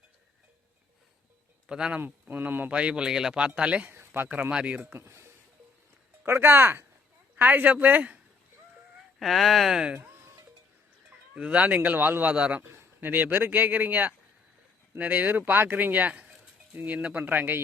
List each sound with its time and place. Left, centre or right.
1.6 s speech: centre
2.0 s a man's voice: right
9.1 s speech: centre
11.3 s a man's voice: centre
12.7 s a man's voice: right